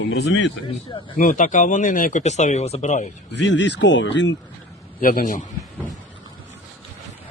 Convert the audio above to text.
Розумієте? Ну так, а вони на якій підставі його забирають? Він військовий, він Я до нього.